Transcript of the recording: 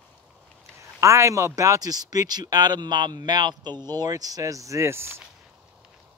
I'm about to spit you out of my mouth. The Lord says this.